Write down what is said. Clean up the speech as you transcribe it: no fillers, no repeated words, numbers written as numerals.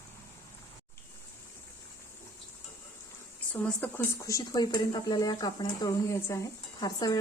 So मस्त खुसखुशीत होईपर्यंत आपल्याला या कापण्या तळून घ्यायच्या आहेत. फारसा वेळ.